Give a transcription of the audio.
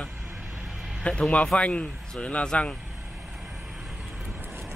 Hệ thống má phanh rồi la răng.